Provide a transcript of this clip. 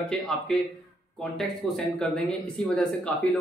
के आपके कॉन्टैक्ट्स को सेंड कर देंगे। इसी वजह से काफ़ी लोग।